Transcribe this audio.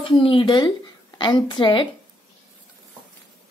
Needle and thread.